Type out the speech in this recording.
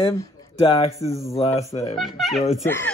Dax is his last name. So it's